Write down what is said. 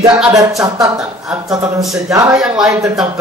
Tidak ada catatan sejarah yang lain tentang.